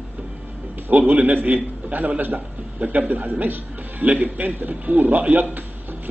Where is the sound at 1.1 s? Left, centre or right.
Right.